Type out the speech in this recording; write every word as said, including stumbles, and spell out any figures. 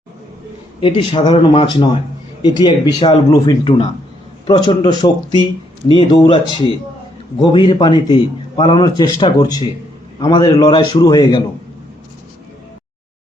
এটি সাধারণ মাছ নয়, এটি এক বিশাল ব্লুফিন টুনা। প্রচণ্ড শক্তি নিয়ে দৌড়াচ্ছে, গভীর পানিতে পালানোর চেষ্টা করছে। আমাদের লড়াই শুরু হয়ে গেল।